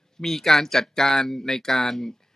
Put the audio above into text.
มีการจัดการในการ